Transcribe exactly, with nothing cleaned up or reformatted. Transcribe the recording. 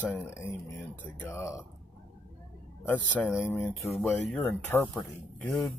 Saying amen to God. That's saying amen to the way you're interpreting. Good.